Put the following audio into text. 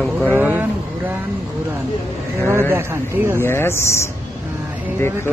ঘুরান ঘুরান ঘুরান, এভাবে দেখান, ঠিক আছে? ইয়েস, দেখুন।